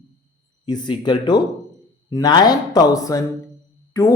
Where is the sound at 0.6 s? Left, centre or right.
Centre.